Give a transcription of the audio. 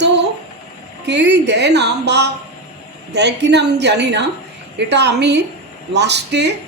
তো কেউই দেয় না বা দেয় কিনা আমি জানি না, এটা আমি লাস্টে।